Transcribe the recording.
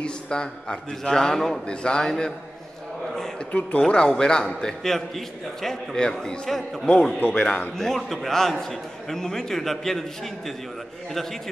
Artigiano, designer e tuttora operante. E artista, certo. E artista, certo. Molto operante. Molto operante, anzi, è un momento che è pieno di sintesi ora. E la sintesi.